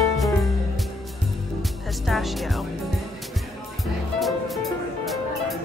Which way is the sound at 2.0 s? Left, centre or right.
Centre.